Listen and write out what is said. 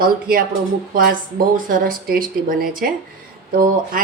તલથી આપણો મુખવાસ બહુ સરસ ટેસ્ટી બને છે. તો આ